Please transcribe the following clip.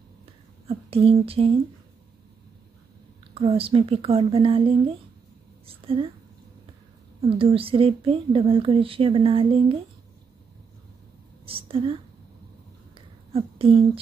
अब 3 chain cross में picot बना लेंगे इस तरह। अब दूसरे पे डबल क्रोशिया बना लेंगे इस तरह। अब 3।